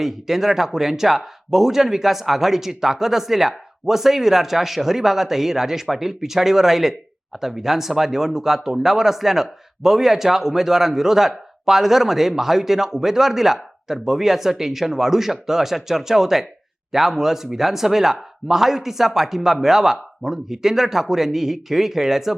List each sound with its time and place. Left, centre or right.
0.0 s speech: centre